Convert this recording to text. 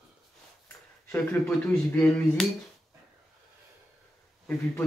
Je suis avec le poteau JBN Musique. Et puis le poteau.